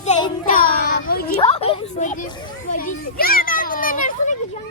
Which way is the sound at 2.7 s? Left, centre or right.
Left.